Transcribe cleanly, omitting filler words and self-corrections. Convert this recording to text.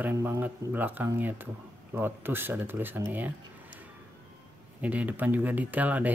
Keren banget belakangnya tuh, Lotus ada tulisannya ya. Ini di depan juga detail, ada